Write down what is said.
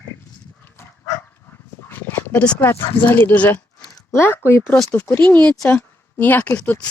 Бересклет взагалі дуже легко і просто вкорінюється. Ніяких тут